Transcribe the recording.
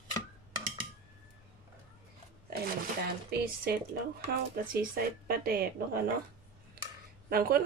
ใส่น้ำตาลปี๊บเสร็จแล้วเฮาก็สิใส่ปลาแดกเนาะค่ะเนาะ บางคน